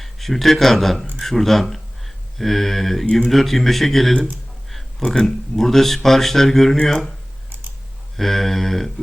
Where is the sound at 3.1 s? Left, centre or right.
Centre.